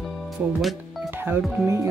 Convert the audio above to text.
For what it helped me.